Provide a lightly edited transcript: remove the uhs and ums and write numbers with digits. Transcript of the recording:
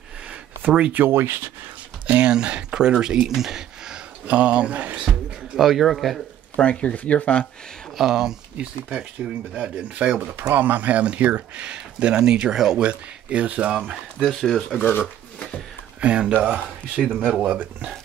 Three joists and critters eating. Oh, you're okay, Frank. You're fine. You see PEX tubing, but that didn't fail. But the problem I'm having here that I need your help with is this is a girder, and you see the middle of it.